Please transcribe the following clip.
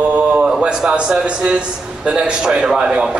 Westbound services. The next train arriving on